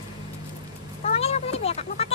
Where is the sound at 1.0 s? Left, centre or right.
Left.